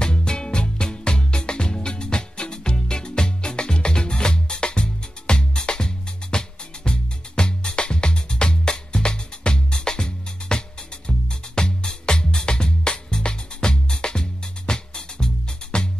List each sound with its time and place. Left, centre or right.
0.0 s music: left